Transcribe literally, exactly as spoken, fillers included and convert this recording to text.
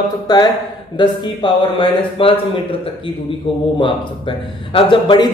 सकता है? दस की पावर माइनस पांच मीटर तक की दूरी को वो माप सकता है। अब जब बड़ी